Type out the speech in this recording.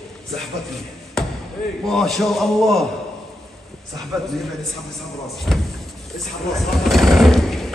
سحبتني ما شاء الله، سحبتني. ابعد، اسحب اسحب راسك، اسحب راسك.